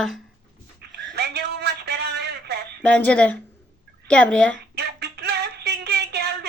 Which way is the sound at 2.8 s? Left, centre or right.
Centre.